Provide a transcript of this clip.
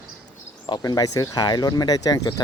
ออกเป็นใบซื้อขายรถไม่ได้แจ้งจดทะ